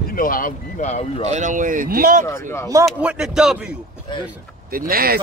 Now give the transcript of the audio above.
You know how we rock. And I'm wearing Monk with the W. Hey, the nasty.